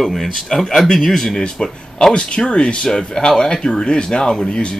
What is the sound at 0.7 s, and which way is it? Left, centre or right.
Speech, centre.